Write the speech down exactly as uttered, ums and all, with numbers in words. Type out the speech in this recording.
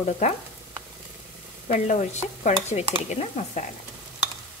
കൊടുക്കാം. വെള്ളമൊഴിച്ച് കുഴച്ച് വെച്ചിരിക്കുന്ന മസാല.